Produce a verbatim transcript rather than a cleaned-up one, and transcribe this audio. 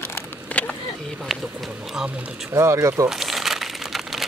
定番どころのアーモンドチョコ。あ、ありがとう。